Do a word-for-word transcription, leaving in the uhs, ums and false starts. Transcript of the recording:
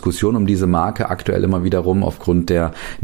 Diskussion um diese Marke aktuell immer wieder rum aufgrund der